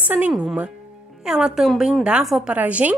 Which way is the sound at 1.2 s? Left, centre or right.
Centre.